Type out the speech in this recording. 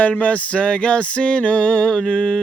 Gelmezse gelsin ölüm.